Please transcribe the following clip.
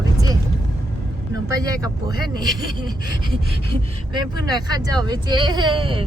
Ve ceˇ, nawˬ pa yehˇ kaꞈ poˬ hehˉ neˬ, mehˆ puiˉ nawˬ hk'aˇ jaˇ ve ceˇ.